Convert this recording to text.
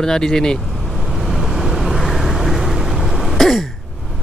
Di sini.